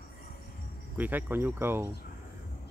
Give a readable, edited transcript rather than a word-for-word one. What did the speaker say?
Quý khách có nhu cầu.